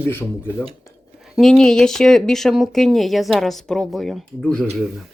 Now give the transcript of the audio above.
Більше муки, да? Ні, я ще більше муки ні, я зараз спробую. Дуже жирне.